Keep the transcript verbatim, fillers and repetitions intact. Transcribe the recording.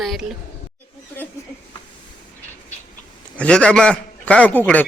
એટલું. હજે કાં કુકડે.